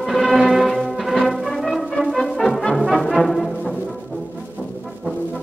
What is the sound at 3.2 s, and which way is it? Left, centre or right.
Music, centre.